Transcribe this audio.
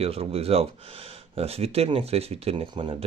Я взяв світильник, цей світильник в мене.